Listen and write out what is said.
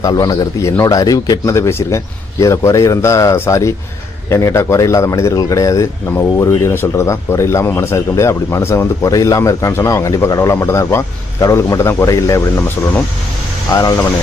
தாழ்வான கருத்து. என்னோட அறிவு கெட்டினதை பேசியிருக்கேன். இதில் குறை இருந்தால் சாரி. ஏன்னு கேட்டால் குறை இல்லாத மனிதர்கள் கிடையாது. நம்ம ஒவ்வொரு வீடியோலையும் சொல்கிறது தான், குறை இல்லாமல் மனுஷன் இருக்க முடியாது. அப்படி மனுஷன் வந்து குறை இல்லாமல் இருக்கான்னு சொன்னால் அவன் கண்டிப்பாக கடவுளாக மட்டும் தான் இருப்பான். கடவுளுக்கு மட்டும் தான் குறை இல்லை அப்படின்னு நம்ம சொல்லணும். அதனால் நம்ம.